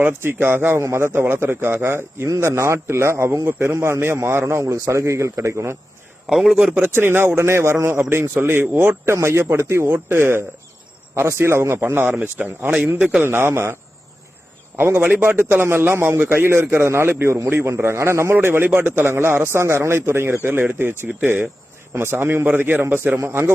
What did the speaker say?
வளர்ச்சிக்காக, அவங்க மதத்தை வளர்த்துறதுக்காக இந்த நாட்டுல அவங்க பெரும்பான்மையா மாறணும், அவங்களுக்கு சலுகைகள் கிடைக்கணும், அவங்களுக்கு ஒரு பிரச்சனைனா உடனே வரணும் அப்படின்னு சொல்லி ஓட்டை மையப்படுத்தி ஓட்டு அரசியல் அவங்க பண்ண ஆரம்பிச்சிட்டாங்க. ஆனா இந்துக்கள் நாம அவங்க வழிபாட்டு தலம் எல்லாம் அவங்க கையில இருக்கிறதுனால இப்படி ஒரு முடிவு பண்றாங்க. ஆனா நம்மளுடைய வழிபாட்டு தலங்களை அரசாங்க அறநிலைத்துறைங்கிற பேர்ல எடுத்து வச்சுக்கிட்டு நம்ம சாமி கும்பிட்றதுக்கே ரொம்ப சிரமம். அங்க.